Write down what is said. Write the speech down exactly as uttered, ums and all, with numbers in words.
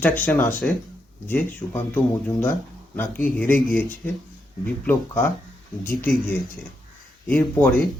Instruction আসে যে সুকান্ত মজুমদার নাকি হেরে গিয়েছে, বিপ্লব খাঁ জিতে গিয়েছে। এরপরে।